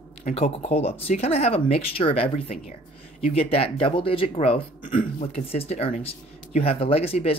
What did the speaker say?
and Coca-Cola. So you kind of have a mixture of everything here. You get that double-digit growth with consistent earnings. You have the legacy business.